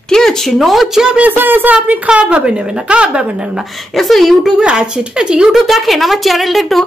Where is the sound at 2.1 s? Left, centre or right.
Right.